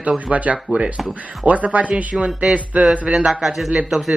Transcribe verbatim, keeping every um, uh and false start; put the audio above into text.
Laptop și după aceea cu restul. O să facem și un test să vedem dacă acest laptop se